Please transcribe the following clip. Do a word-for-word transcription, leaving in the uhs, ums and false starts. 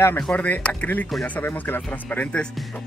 Mejor de acrílico, ya sabemos que las transparentes.